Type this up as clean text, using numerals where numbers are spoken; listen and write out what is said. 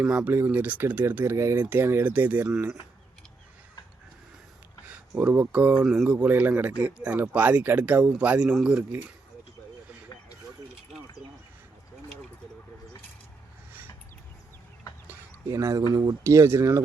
மாப்பிள்ளைக்கு கொஞ்சம் ரிஸ்க் எடுத்து எடுத்துக்கிறக்காக தேன் எடுத்தே தேரணுன்னு. ஒரு பக்கம் நொங்கு கூடையெல்லாம் கிடக்கு. அதில் பாதி கடுக்காவும் பாதி நொங்கு இருக்குது. ஏன்னா அது கொஞ்சம் ஒட்டியே வச்சுருக்கனால.